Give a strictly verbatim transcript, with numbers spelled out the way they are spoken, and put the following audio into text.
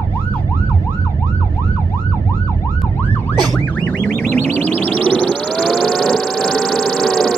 (no speech)